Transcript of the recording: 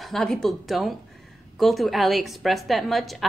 A lot of people don't go through AliExpress that much.